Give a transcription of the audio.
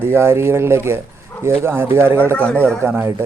അധികാരികളുടെ കണ്ണു തുറക്കാനായിട്ട്.